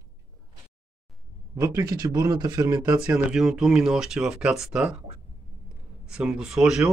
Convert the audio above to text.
Въпреки че бурната ферментация на виното мина още в кацата, съм го сложил.